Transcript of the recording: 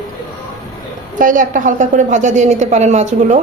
চাইলে একটা হালকা করে ভাজা দিয়ে নিতে পারেন মাছগুলো।